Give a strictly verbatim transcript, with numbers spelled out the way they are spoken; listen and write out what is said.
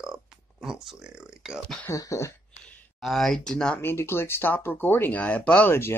Up. Hopefully I wake up. I did not mean to click stop recording. I apologize.